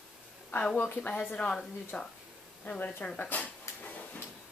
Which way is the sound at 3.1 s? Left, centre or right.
Left.